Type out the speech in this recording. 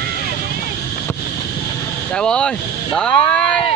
Đẹp rồi. Đấy.